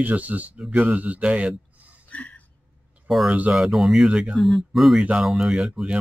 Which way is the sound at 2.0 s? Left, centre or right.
Centre.